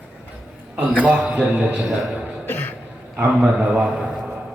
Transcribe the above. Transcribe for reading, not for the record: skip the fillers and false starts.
আল্লাহ জাল্লা জালালুহু আম্মা নওয়ালুহু।